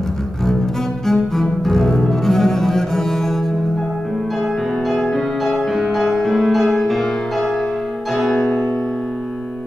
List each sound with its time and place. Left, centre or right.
1.0 s cello: centre
4.9 s music: left
5.4 s music: centre